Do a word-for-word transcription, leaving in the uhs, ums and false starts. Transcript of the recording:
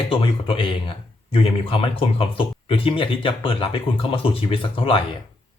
ตัวมาอยู่กับตัวเองอะอยู่อย่างมีความมั่นคงมีความสุขโดยที่ไม่อยากที่จะเปิดรับให้คุณเข้ามาสู่ชีวิตสักเท่าไหร่อะ